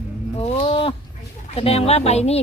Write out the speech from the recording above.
โอ้ แสดงว่าใบนี้